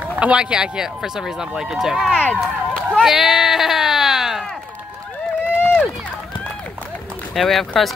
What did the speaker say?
Oh, I can't. For some reason I'm blanking too. Yeah. And we have cross.